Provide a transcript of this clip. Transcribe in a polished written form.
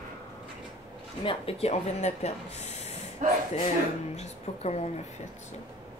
Merde, ok, on vient de la perdre. Je sais pas comment on a fait ça.